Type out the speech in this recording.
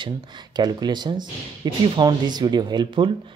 Calculations. If you found this video helpful,